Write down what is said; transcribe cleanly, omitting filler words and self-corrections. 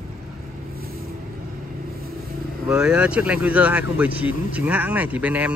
Với chiếc Land Cruiser 2019 chính hãng này thì bên em.